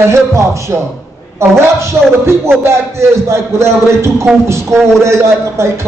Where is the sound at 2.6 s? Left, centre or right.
Right.